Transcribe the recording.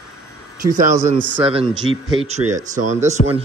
2007 Jeep Patriot. So on this one